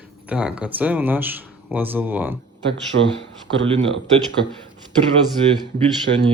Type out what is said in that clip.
Так, а це наш Лазолван. Так що в Кароліни аптечка в 3 рази більше, ніж.